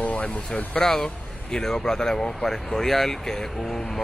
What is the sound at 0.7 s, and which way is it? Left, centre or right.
Speech, centre.